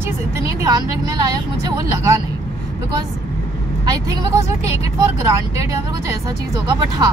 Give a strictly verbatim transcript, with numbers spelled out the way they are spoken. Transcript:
चीज़ इतनी ध्यान रखने लायक मुझे वो लगा नहीं, because I think because we take it for granted या फिर कुछ ऐसा चीज़ होगा, बट हाँ।